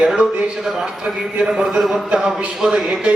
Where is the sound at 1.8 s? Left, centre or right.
Centre.